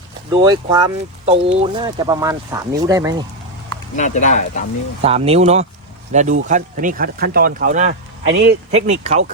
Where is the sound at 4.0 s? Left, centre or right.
Left.